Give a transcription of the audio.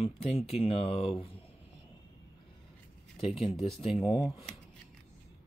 I'm thinking of taking this thing off.